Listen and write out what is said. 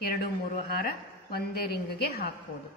2-3 ಹಾರ ಒಂದೇ ರಿಂಗ್ಗೆ ಹಾಕ್ಬೋದು.